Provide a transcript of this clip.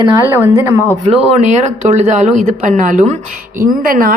நாளில் வந்து நம்ம அவ்வளோ நேரம் தொழுதாலும் இது பண்ணாலும் இந்த நாள்.